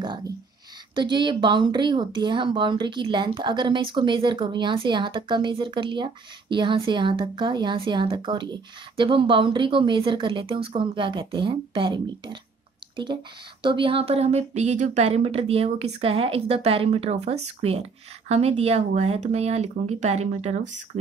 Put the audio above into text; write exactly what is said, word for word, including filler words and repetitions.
आ गई। तो जो ये बाउंड्री होती है, हम बाउंड्री की लेंथ अगर मैं इसको मेज़र करूँ, यहाँ से यहाँ तक का मेज़र कर लिया, यहाँ से यहाँ तक का, यहाँ से यहाँ तक का, और ये जब हम बाउंड्री को मेज़र कर लेते हैं उसको हम क्या कहते हैं, पैरामीटर। ठीक है, तो अब यहाँ पर हमें ये जो पैरामीटर दिया है वो किसका है, if the perimeter of a square हमें दिया हुआ है, तो मैं यहाँ लिखूंगी पैरामीटर ऑफ square.